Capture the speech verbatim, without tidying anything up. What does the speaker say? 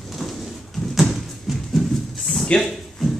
Skip.